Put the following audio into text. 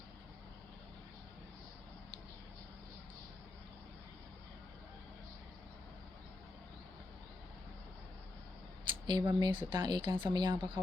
Evaṃ me sutaṃ. Ekaṃ samayaṃ bhagavā.